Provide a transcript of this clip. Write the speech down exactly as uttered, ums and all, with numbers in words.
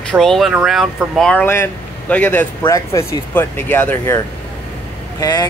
Trolling around for marlin. Look at this breakfast he's putting together here. Pan.